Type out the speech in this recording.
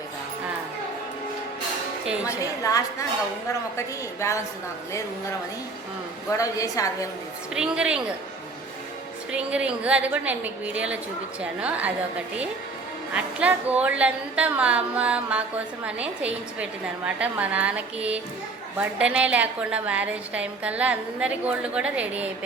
చేయించిన. మళ్ళీ లాస్ట్ ఇంకా ఉంగరం ఒకటి బ్యాలెన్స్ నాకు లేదు ఉంగరం అని గొడవ చేసి 6,000 తీసుకున్నాను. స్ప్రింగ్ రింగ్ అది కూడా నేను మీకు వీడియోలో చూపించాను, అదొకటి. అట్లా గోల్డ్ అంతా మా అమ్మ మా కోసం అని చేయించి పెట్టింది అనమాట. మా నాన్నకి బర్త్డేనే లేకుండా మ్యారేజ్ టైం కల్లా అందరి గోల్డ్ కూడా రెడీ అయిపోయింది.